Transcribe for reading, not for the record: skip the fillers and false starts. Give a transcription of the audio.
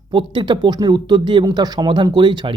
প্রত্যেকটা প্রশ্নের উত্তর দিয়ে এবং তার সমাধান করেই ছাড়ি।